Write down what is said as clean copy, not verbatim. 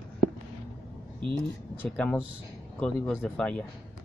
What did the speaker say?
Y checamos códigos de falla.